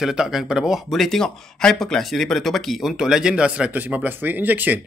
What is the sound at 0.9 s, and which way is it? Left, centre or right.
Speech, centre.